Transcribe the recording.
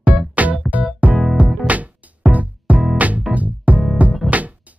(no speech)